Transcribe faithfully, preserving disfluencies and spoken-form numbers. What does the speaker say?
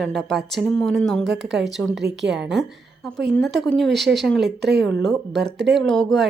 അപ്പോൾ അച്ഛനും മോനും നൊങ്കൊക്കെ കഴിച്ചുകൊണ്ടിരിക്കുകയാണ്. അപ്പോൾ ഇന്നത്തെ കുഞ്ഞു വിശേഷങ്ങൾ ഇത്രയേ ഉള്ളൂ. ബർത്ത്ഡേ വ്ളോഗുമായിട്ട്.